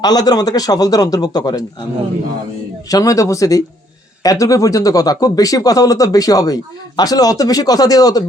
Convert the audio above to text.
আল্লাহ তাআলা আমাদেরকে সফলতার অন্তর্ভুক্ত করেন। সম্মানিত উপস্থিতি, এতটুকু পর্যন্ত কথা। খুব বেশি কথা বলে তো বেশি হবেই, আসলে অত বেশি কথা দিয়ে অত।